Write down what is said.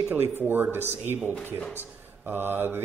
Particularly for disabled kids.